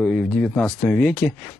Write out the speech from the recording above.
И в XIX веке.